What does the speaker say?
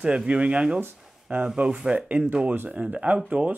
Viewing angles, both indoors and outdoors.